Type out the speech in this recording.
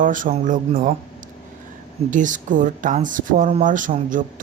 সংলগ্ন ডিস্কোর ট্রান্সফরমার সংযুক্ত।